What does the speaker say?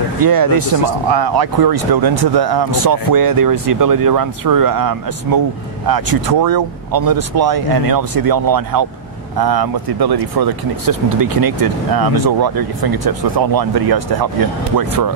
Yeah, there's some iQueries built into the software. There is the ability to run through a small tutorial on the display, and then obviously the online help with the ability for the system to be connected is all right there at your fingertips with online videos to help you work through it.